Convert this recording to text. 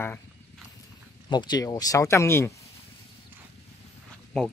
1.600.000.